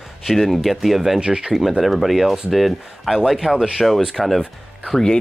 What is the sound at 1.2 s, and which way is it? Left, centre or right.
Speech, right.